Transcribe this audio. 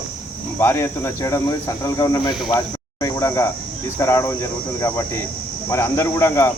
భారీ ఎత్తున చేయడం, సెంట్రల్ గవర్నమెంట్ వాజ్పేయి కూడా తీసుకురావడం జరుగుతుంది. కాబట్టి మరి అందరూ కూడా.